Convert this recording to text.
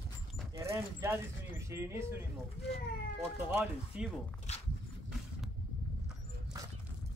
یعنی جزی سونیم، شیرینی سونیم و پرتقال، سیب و.